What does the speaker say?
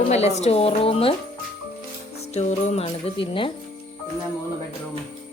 റൂമല്ലേ, store റൂമാണിത്. പിന്നെ 3 bedroom.